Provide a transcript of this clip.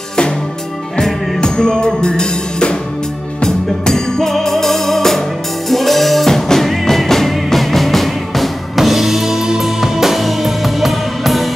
And His glory, the people will see. Ooh, what